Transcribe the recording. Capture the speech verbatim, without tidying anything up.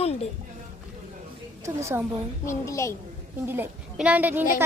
ഉണ്ട്. ഇതെന്ത് സംഭവം? Mint lime. മിണ്ടില്ലേ? പിന്നെ അവന്റെ നിന്റെ.